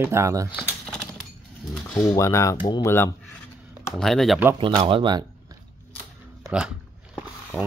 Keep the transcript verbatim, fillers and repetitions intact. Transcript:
Ta nữa Husqvarna bốn mươi lăm, không thấy nó dập lóc chỗ nào hết bạn. Rồi con.